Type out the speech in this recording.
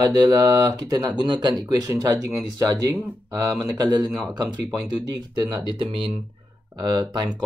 Adalah kita nak gunakan equation charging and discharging. Manakala learning outcome 3.2D kita nak determine time.